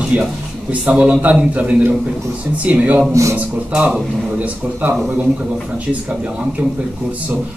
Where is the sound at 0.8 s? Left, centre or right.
Right.